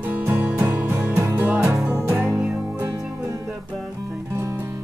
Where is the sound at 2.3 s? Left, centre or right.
Centre.